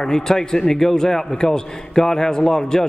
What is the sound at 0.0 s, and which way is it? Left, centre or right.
A man's voice, centre.